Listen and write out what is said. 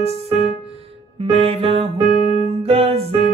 मैं रहूंगा।